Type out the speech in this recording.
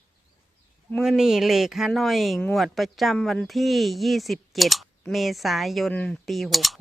มื้อนี้เลขฮานอยงวดประจำวันที่ 27 เมษายน ปี